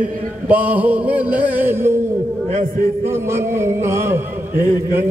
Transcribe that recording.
बाहों में ले लूं ऐसी तमन्ना एक।